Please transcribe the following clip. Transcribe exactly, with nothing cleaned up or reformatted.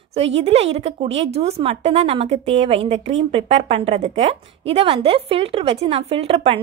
So இதில் இருக்கக்கூடிய juice மட்டும்தான் நமக்கு தேவை இந்த க்ரீம் ப்ரிப்பேர் பண்ணுறதுக்கு. இதை வந்து ஃபில்ட்ரு வச்சு நான் ஃபில்ட்ரு பண்ணி.